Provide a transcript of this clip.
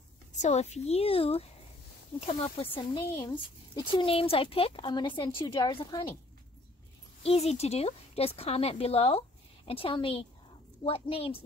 So if you can come up with some names, the two names I pick, I'm going to send 2 jars of honey. Easy to do. Just comment below and tell me what names.